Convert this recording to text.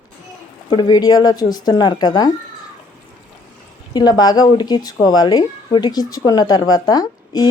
ఇప్పుడు వీడియోలో చూస్తున్నారు కదా, ఇలా బాగా ఉడికించుకోవాలి. ఉడికించుకున్న తర్వాత ఈ